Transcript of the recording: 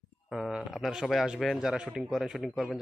আপনারা সবাই আসবেন, যারা শুটিং করেন শুটিং করবেন।